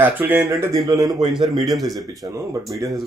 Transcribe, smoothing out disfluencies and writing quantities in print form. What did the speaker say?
యాక్చువల్గా ఏంటంటే దీంట్లో నేను పోయినసారి మీడియం సైజ్ తెప్పించాను, but medium size.